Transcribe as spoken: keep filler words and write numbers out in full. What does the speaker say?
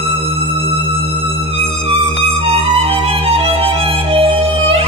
(no speech)